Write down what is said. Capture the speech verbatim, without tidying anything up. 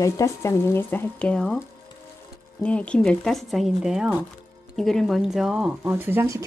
열다섯 장 이용해서 할게요. 네, 김 열다섯 장인데요. 이거를 먼저 어, 두 장씩.